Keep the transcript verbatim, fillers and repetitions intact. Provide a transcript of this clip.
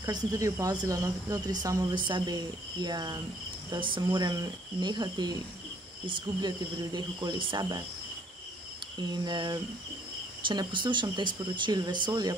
Kar sem tudi opazila notri samo v sebi, je, da se moram nehati izgubljati v ljudeh okoli sebe. In če ne poslušam teh sporočil vesolja,